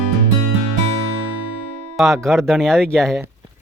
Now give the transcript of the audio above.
આ ઘર ધણી આવી ગયા છે.